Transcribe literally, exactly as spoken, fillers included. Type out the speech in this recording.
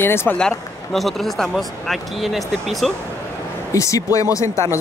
En espaldar, nosotros estamos aquí en este piso y sí podemos sentarnos.